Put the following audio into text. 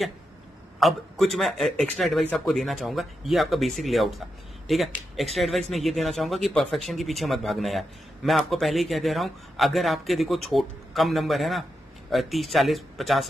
है। अब कुछ मैं एक्स्ट्रा एडवाइस आपको देना चाहूंगा। ये आपका बेसिक लेआउट था, ठीक है। एक्स्ट्रा एडवाइस मैं ये देना चाहूंगा कि परफेक्शन के पीछे मत भागना यार। मैं आपको पहले ही कह दे रहा हूँ, अगर आपके देखो कम नंबर है ना, 30 40 50।